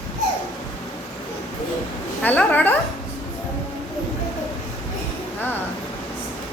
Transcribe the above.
હાલો, રડો. હા.